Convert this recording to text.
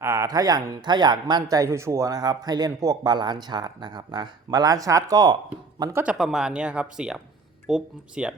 ถ้าอยากมั่นใจชัวร์ๆนะครับ ให้เล่นพวก balance chart นะครับนะ balance chart ก็มันก็จะประมาณนี้ครับ เสียบปุ๊บเสียบ